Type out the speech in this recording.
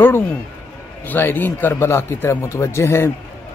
करोड़ों ज़ायरीन करबला की तरफ मुतवज्जे हैं।